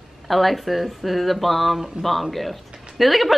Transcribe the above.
Alexis, this is a bomb, bomb gift. This is like a